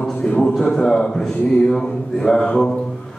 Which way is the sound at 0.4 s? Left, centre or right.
Centre.